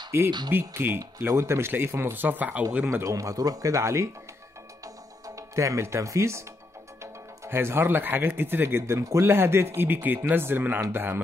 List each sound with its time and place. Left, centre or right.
0.1 s speech: right
0.9 s speech: right
2.9 s speech: right
4.8 s music: right
7.0 s speech: right